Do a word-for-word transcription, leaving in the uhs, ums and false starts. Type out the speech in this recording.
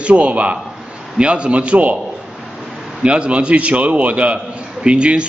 做法，你要怎么做？你要怎么去求我的平均？